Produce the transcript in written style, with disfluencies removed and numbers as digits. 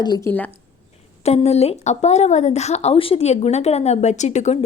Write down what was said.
ಆಗ್ಲಿಕ್ಕಿಲ್ಲ. ತನ್ನಲ್ಲೇ ಅಪಾರವಾದಂತಹ ಔಷಧಿಯ ಗುಣಗಳನ್ನು ಬಚ್ಚಿಟ್ಟುಕೊಂಡು.